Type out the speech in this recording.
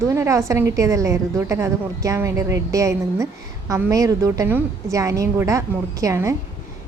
ഋതുവിനൊരു അവസരം കിട്ടിയതല്ലേ, ഋതുട്ടൻ അത് മുറിക്കാൻ വേണ്ടി റെഡിയായി നിന്ന് അമ്മയും ഋതുട്ടനും ജാനിയും കൂടെ മുറിക്കുകയാണ്.